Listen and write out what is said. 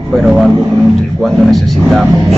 Pero algo muy útil cuando necesitamos.